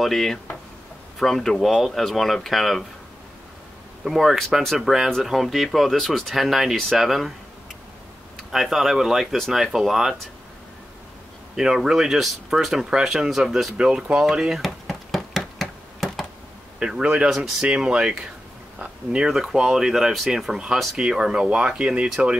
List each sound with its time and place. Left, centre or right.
0.0 s speech: centre
4.0 s speech: centre
8.5 s speech: centre
11.5 s speech: centre
13.7 s speech: centre
14.6 s knock: centre
16.8 s speech: centre